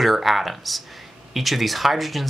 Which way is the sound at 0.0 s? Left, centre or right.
Centre.